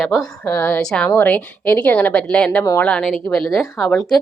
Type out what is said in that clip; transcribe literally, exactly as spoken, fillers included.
അപ്പോൾ ശ്യാമ പറയും, എനിക്കങ്ങനെ പറ്റില്ല, എന്റെ മോളാണ് എനിക്ക് വലുത്, അവൾക്ക്.